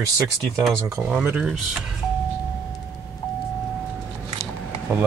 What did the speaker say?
60,000 kilometers.